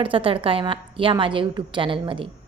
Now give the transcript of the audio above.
तडका या माझ्या यूट्यूब चॅनलमध्ये.